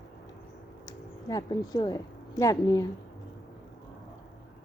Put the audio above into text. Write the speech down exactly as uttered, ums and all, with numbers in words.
ญาติเป็นช่วยญาติเมีย